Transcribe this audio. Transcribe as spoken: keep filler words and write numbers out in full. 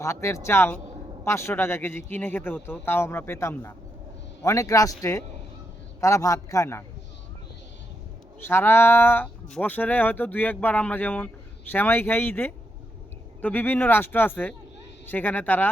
ভাতের চাল পাঁচশো টাকা কেজি কিনে খেতে হতো, তাও আমরা পেতাম না। অনেক রাষ্ট্রে তারা ভাত খায় না, সারা বছরে হয়তো দুই একবার আমরা যেমন সেমাই খাই ঈদে, তো বিভিন্ন রাষ্ট্র আছে সেখানে তারা।